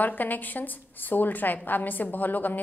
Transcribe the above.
Connections, soul tribe. आप में से बहुत लोग अपने।